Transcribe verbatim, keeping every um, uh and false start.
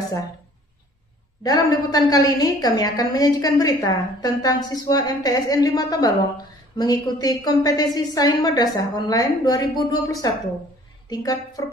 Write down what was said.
Dalam liputan kali ini kami akan menyajikan berita tentang siswa M T S N lima Tabalong mengikuti kompetisi Sains Madrasah Online dua ribu dua puluh satu tingkat provinsi.